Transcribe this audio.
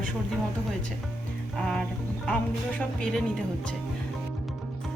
সর্দি মতো হয়েছে। আর আমগুলো সব পেরে নিতে হচ্ছে।